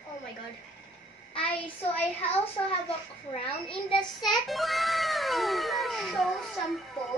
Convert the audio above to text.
Oh my god. I also have a crown in the set. I'm gonna show some.